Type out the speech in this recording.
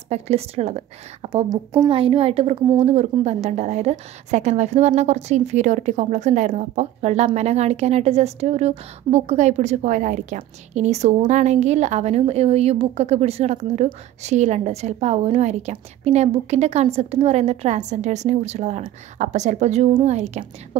Suspect ലിസ്റ്റിലുള്ളത്. അപ്പോൾ ബുക്കും വൈനുമായിട്ട് ഇവർക്ക് മൂന്ന് പേർക്കും ബന്ധമുണ്ട്. അതായത് സെക്കൻഡ് വൈഫ് എന്ന് പറഞ്ഞാൽ കുറച്ച് ഇൻഫീരിയോറിറ്റി കോംപ്ലക്സ് ഉണ്ടായിരുന്നു. അപ്പോൾ ഇവളുടെ അമ്മേനെ കാണിക്കാനായിട്ട് ജസ്റ്റ് ഒരു ബുക്ക് കൈപ്പിടിച്ച് പോയതായിരിക്കാം. ഇനി സൂണാണെങ്കിൽ അവനും ഈ ബുക്കൊക്കെ പിടിച്ച് നടക്കുന്നൊരു ശീലമുണ്ട്, ചിലപ്പോൾ അവനും ആയിരിക്കാം. പിന്നെ ബുക്കിന്റെ കൺസെപ്റ്റ് എന്ന് പറയുന്നത് ട്രാൻസ്ജെൻഡേഴ്സിനെ കുറിച്ചുള്ളതാണ്. അപ്പോൾ ചിലപ്പോൾ ജൂണും ആയിരിക്കാം. അപ്പോൾ